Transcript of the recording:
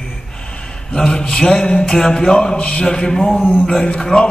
L'argentea pioggia che monda il.